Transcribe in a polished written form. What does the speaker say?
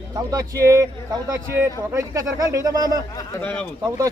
1400, 1400. ठोकळ्याची कसर काय ठेवता मामा? 14.